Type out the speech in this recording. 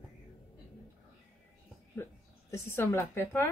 This is some black pepper.